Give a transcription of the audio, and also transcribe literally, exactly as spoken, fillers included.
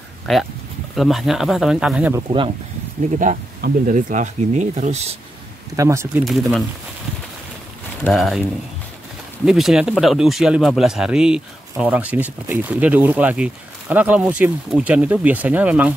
Kayak lemahnya apa teman, tanahnya berkurang. Ini kita ambil dari telawah gini, terus kita masukin gini teman. Nah ini, ini biasanya itu pada di usia lima belas hari orang-orang sini seperti itu. Ini diuruk lagi. Karena kalau musim hujan itu biasanya memang.